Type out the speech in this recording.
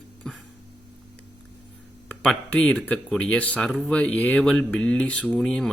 பற்றி இருக்கக்கூடிய சர்வ ஏவல் பில்லி சூனியம்.